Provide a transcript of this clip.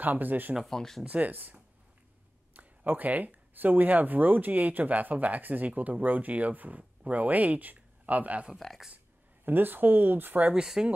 Composition of functions is. Okay, so we have rho gh of f of x is equal to rho g of rho h of f of x. And this holds for every single